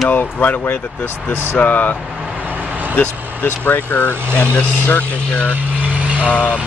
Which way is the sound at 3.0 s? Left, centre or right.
Left.